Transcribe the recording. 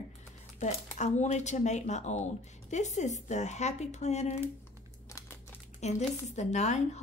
But I wanted to make my own. This is the Happy Planner, and this is the 9